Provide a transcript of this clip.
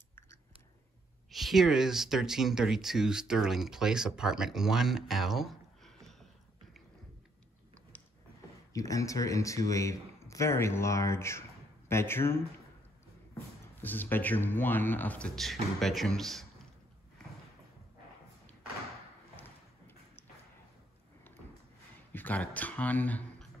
Here is 1332 Sterling Place, apartment 1L. You enter into a very large bedroom. This is bedroom one of the two bedrooms. You've got a ton